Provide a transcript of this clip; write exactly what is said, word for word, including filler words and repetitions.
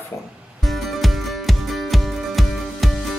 Phone.